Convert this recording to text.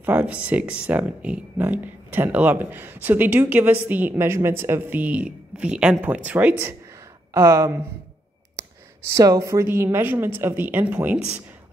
5, 6, 7, 8, 9, 10, 11. So they do give us the measurements of the endpoints, right? So for the measurements of the endpoints,